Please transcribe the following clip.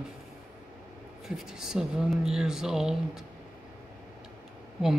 57 years old woman.